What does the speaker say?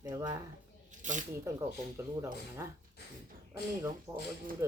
แบบว่า บางทีท่านก็คงจะรู้เรานะ ว่านี่หลวงพ่อก็อยู่เด้อ